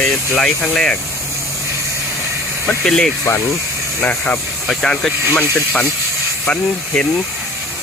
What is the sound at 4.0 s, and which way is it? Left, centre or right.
Speech, left.